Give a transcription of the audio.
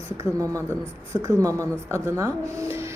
Sıkılmamanız adına.